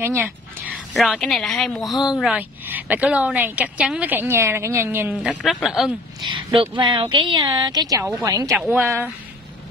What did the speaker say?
Cả nhà. Rồi cái này là hai mùa hơn rồi. Và cái lô này chắc chắn với cả nhà là cả nhà nhìn rất rất là ưng. Được vào cái chậu khoảng chậu.